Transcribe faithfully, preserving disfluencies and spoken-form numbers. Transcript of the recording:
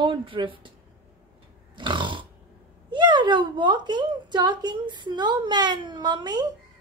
Drift. You're a walking, talking snowman, Mummy.